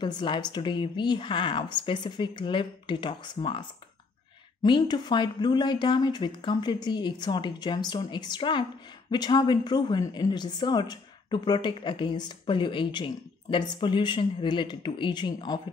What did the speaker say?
People's lives today, we have specific lip detox mask meant to fight blue light damage with completely exotic gemstone extract, which have been proven in research to protect against polluaging, that is pollution related to aging of.